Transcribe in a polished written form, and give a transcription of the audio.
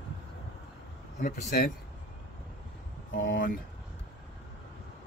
100% on.